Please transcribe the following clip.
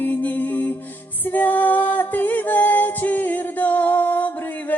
Святий вечір, добрий.